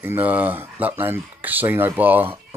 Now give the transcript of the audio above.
In the Lapland Casino Bar.